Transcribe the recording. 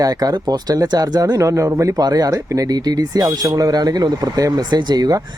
അയക്കാറ്. പോസ്റ്റലിന്റെ ചാർജാണ് ഞാൻ നോർമലി പറയാറ്. പിന്നെ DTDC ആവശ്യമുള്ളവരാണെങ്കിൽ ഒന്ന് പ്രത്യേകം മെസ്സേജ് ചെയ്യുക.